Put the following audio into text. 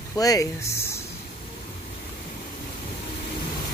Place.